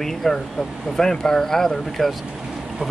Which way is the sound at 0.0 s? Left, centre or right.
Centre.